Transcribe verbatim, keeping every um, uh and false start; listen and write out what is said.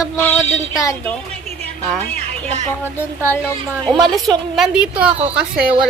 Wala po ako dun talo. Ha? Wala po ako dun talo, mami. Umalis yung, nandito ako kasi wala.